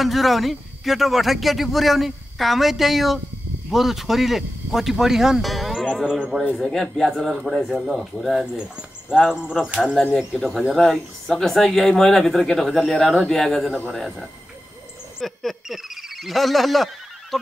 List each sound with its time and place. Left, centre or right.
0.0 s a man's voice: centre
9.1 s a sound: centre
9.7 s speech: centre
10.1 s a man's voice: centre